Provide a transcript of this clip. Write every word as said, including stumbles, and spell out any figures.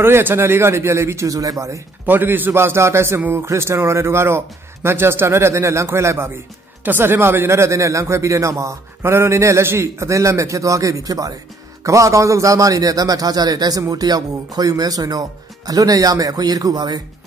တို့ရဲ့ channel လေးကနေပြန်လည်ပြီးကြိုဆိုလိုက်ပါတယ်။ Portuguese Superstar တိုက်စစ်မှူး Cristiano Ronaldo ကတော့ Manchester United အသင်းနဲ့လမ်းခွဲလိုက်ပါပြီ။တစ်ဆက်တည်းမှာပဲ United အသင်းနဲ့လမ်းခွဲပြီးတဲ့နောက်မှာ Ronaldo အနေနဲ့လက်ရှိအသင်းလက်မဲ့ဖြစ်သွားခဲ့ပြီဖြစ်ပါတယ်။ကမ္ဘာအကောင်းဆုံးကစားသမားအနေနဲ့သတ်မှတ်ထားကြတဲ့တိုက်စစ်မှူးတစ်ယောက်ကိုခေါ်ယူမယ်ဆိုရင်တော့အလွတ်နဲ့ရမယ့်အခွင့်အရေးတစ်ခုပါပဲ။